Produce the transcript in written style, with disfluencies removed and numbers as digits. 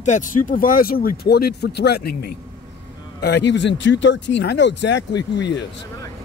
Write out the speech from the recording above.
That supervisor reported for threatening me. He was in 213. I know exactly who he is.